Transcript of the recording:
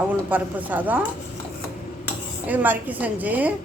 அவல் பருப்பு சாதம் இது மாதிரிக்கு செஞ்சு.